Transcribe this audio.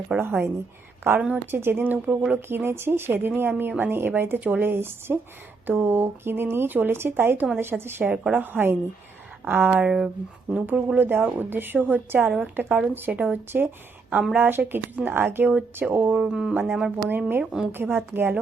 করা হয়নি। কারণ হচ্ছে যেদিন নুপুরগুলো কিনেছি সেদিনই আমি মানে এ বাড়িতে চলে এসেছি, তো কিনে নিয়েই চলেছি, তাই তোমাদের সাথে শেয়ার করা হয়নি। আর নুপুরগুলো দেওয়ার উদ্দেশ্য হচ্ছে আরও একটা কারণ, সেটা হচ্ছে আমরা আসার কিছুদিন আগে হচ্ছে ওর মানে আমার বোনের মেয়ের মুখে ভাত গেল।